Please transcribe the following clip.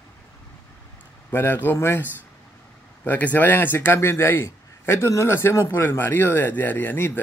Para cómo es. Para que se vayan y se cambien de ahí. Esto no lo hacemos por el marido de Arianita.